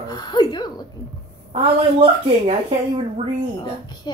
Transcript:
Oh, you're looking. How am I looking? I can't even read. Okay.